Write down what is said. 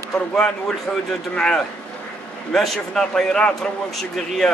طرقان والحدود معاه، ما شفنا طيرات روق شق غياه.